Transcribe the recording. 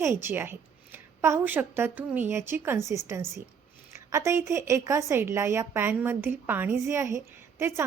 घ्यायची आहे. पाहू शकता तुम्ही याची कन्सिस्टन्सी. आता इथे एका साईडला या पॅनमधील पाणी जे आहे ते.